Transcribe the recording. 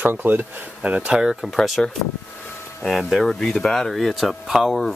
Trunk lid and a tire compressor. And there would be the battery. It's a Power